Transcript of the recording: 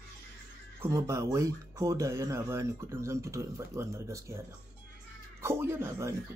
Kuma ba wai ko da yana bani kuɗin zan fito in faɗi wannan gaskiya ɗin. Ko yana bani kuɗi.